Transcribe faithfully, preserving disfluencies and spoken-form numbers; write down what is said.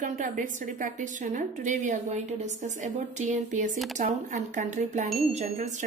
Welcome to Update Study Practice channel. Today we are going to discuss about T N P S C Town and Country Planning General Studies.